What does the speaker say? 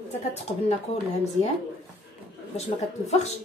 حتى كتقبلنا كلها مزيان باش ما كتنفخش.